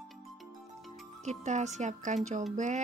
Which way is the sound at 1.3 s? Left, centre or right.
Centre.